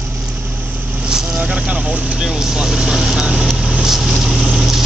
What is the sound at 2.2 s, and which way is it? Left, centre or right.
Vehicle, centre.